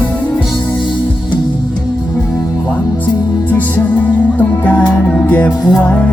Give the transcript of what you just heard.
ความจริงที่ฉันต้องการเก็บไว้